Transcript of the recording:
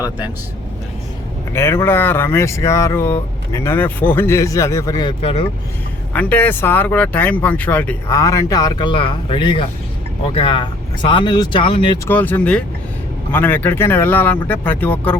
Thanks. నేను కూడా రమేష్ గారు నిన్ననే ఫోన్ చేసి అదే పని చెప్పాడు. అంటే సార్ కూడా టైం పంక్చువాలిటీ, 6 అంటే 6 కల్లా రెడీగా. ఒక సార్ని చూసి చాలా నేర్చుకోవాల్సింది. మనం ఎక్కడికైనా వెళ్ళాలనుకుంటే ప్రతి ఒక్కరు.